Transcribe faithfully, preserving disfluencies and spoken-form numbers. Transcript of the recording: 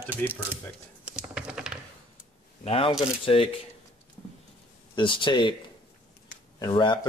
To be perfect. Now I'm gonna take this tape and wrap it.